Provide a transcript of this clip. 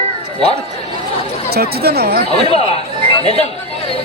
What? చచ్చుతున్నావా? అవును బావా, నిజం.